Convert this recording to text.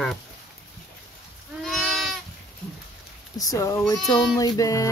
So it's only been